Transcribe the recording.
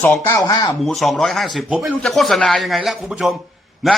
295 หมู 250 ผมไม่รู้จะโฆษณายังไงแล้วคุณผู้ชมนะ